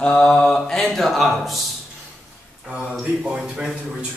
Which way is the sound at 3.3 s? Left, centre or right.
Centre.